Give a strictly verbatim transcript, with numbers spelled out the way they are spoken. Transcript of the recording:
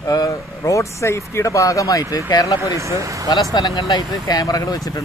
Road സേഫ്റ്റിയുടെ ഭാഗമായിട്ട് Kerala police പല സ്ഥലങ്ങളിലായിട്ട് ക്യാമറകൾ വെച്ചിട്ടുണ്ട്.